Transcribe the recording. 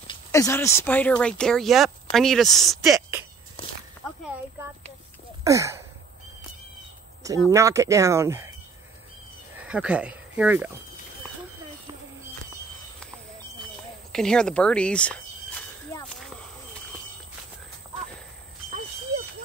Is that a spider right there? Yep. I need a stick. Okay, I got the stick. To knock it down. Okay, here we go. Can hear the birdies. Yeah, I see a